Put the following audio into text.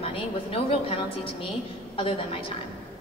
Money with no real penalty to me other than my time.